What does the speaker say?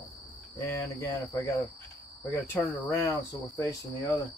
And again, if I gotta turn it around so we're facing the other.